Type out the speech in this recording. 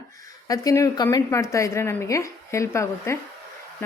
ಅದಕ್ಕೆ ನೀವು ಕಮೆಂಟ್ ಮಾಡ್ತಾಯಿದ್ರೆ ನಮಗೆ ಹೆಲ್ಪ್ ಆಗುತ್ತೆ.